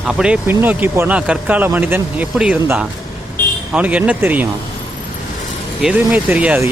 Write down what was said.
அப்படியே பின்னோக்கி போனால் கற்கால மனிதன் எப்படி இருந்தான்? அவனுக்கு என்ன தெரியும்? எதுவுமே தெரியாது.